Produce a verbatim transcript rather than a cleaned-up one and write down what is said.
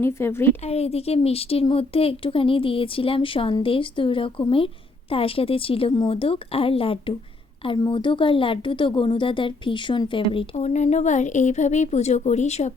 Favourite. আর এদিকে মিষ্টির মধ্যে একটুখানি দিয়েছিলাম সন্দেশ দুই রকমের, তার সাথে ছিল মোদক আর লাড্ডু। আর মোদক আর লাড্ডু তো গনুদাদার ভীষণ ফেভারিট। অন্যান্যবার এইভাবেই পুজো করি সব।